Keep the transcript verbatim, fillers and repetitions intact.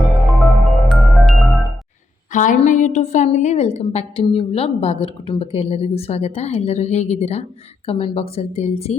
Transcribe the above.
Hi my YouTube family, welcome back to new vlog. Bagar ಕುಟುಂಬಕ್ಕೆ ಎಲ್ಲರಿಗೂ ಸ್ವಾಗತ. ಎಲ್ಲರೂ ಹೇಗಿದ್ದೀರಾ? ಕಮೆಂಟ್ ಬಾಕ್ಸಲ್ಲಿ ತಿಳಿಸಿ.